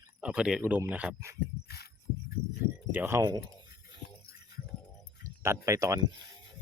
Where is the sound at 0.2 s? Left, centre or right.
Centre.